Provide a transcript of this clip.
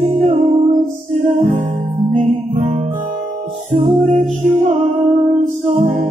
You know it's enough for me. So that you are so.